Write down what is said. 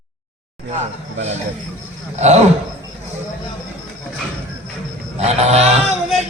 औ. आणि.